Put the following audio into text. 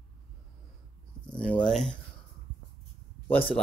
Anyway, what's it like?